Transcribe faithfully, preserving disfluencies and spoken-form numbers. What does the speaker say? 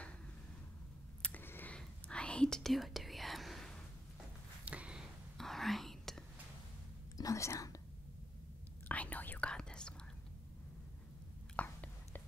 I hate to do it to you. Alright. Another sound. I know you got this one. Alright, alright.